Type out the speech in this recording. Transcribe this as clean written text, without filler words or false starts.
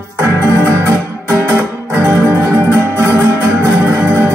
(no speech)